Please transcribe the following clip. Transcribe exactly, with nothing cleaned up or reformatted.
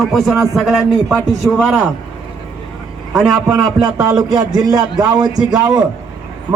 उपोषणात सगळ्यांनी पाठीशी उभा राहा आणि आपण आपल्या तालुक्यात, जिल्ह्यात, गावाची गावं.